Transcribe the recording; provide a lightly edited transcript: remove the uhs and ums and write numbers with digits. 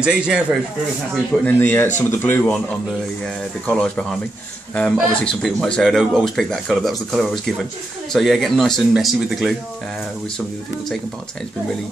Indeed, yeah, very, very happy putting in the some of the blue on the collage behind me. Obviously, some people might say I don't always pick that colour, but that was the colour I was given. So yeah, getting nice and messy with the glue with some of the people taking part today. It's been really.